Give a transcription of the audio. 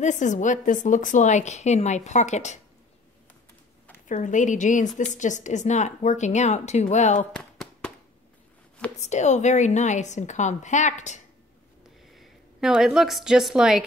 This is what this looks like in my pocket. For Lady Jeans, this just is not working out too well, but still very nice and compact. Now it looks just like